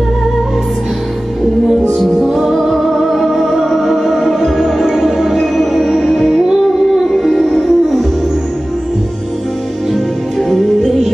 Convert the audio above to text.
Once more. Through the